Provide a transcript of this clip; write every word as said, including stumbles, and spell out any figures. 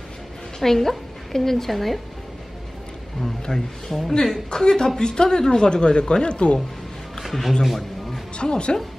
아닌가? 괜찮지 않아요? 응, 다 이뻐. 근데 크게 다 비슷한 애들로 가져가야 될 거 아니야 또? 그게 뭔 상관이야? 상관없어요?